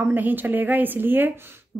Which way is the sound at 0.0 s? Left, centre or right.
Right.